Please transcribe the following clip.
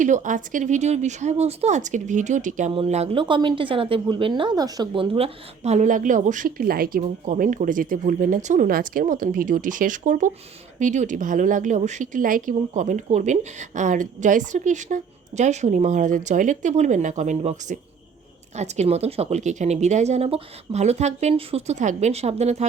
ছিল আজকের ভিডিওর বিষয়বস্তু। আজকের ভিডিওটি কেমন লাগলো কমেন্টে জানাতে ভুলবেন না। দর্শক বন্ধুরা, ভালো লাগলে অবশ্যই একটি লাইক এবং কমেন্ট করে যেতে ভুলবেন না। চলুন আজকের মতন ভিডিওটি শেষ করব। ভিডিওটি ভালো লাগলে অবশ্যই একটি লাইক এবং কমেন্ট করবেন। আর জয় শ্রীকৃষ্ণ, জয় শনি মহারাজের জয় লিখতে ভুলবেন না কমেন্ট বক্সে। আজকের মতন সকলকে এখানে বিদায় জানাবো। ভালো থাকবেন, সুস্থ থাকবেন, সাবধানে থাকবেন।